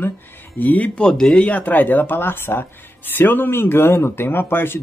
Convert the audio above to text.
E poder ir atrás dela para laçar. Se eu não me engano, tem uma parte.